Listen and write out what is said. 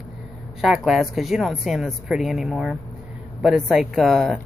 Shot glass, because you don't see them this pretty anymore. But it's like